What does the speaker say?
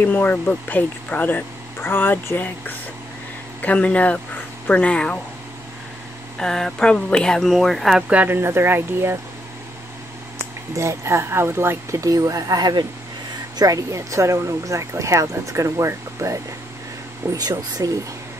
More bookpage projects coming up for now. Probably have more. I've got another idea that I would like to do. I haven't tried it yet, so I don't know exactly how that's going to work, but we shall see.